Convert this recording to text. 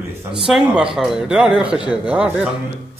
څنګه به ښه وي، دا ډېر ښه شعر دی، ډېر.